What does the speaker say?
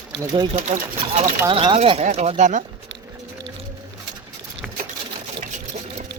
તમે જોઈ શકો, આવા પાણા આવે છે રોદાના.